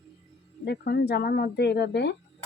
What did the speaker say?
দেখুন, জামার মধ্যে এভাবে।